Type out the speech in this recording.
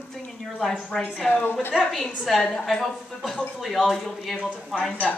Thing in your life right now. So with that being said, I hope hopefully all you'll be able to find that.